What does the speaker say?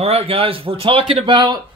All right, guys, we're talking about